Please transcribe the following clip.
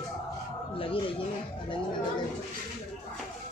लगी रही है ना, अलग ही नजर।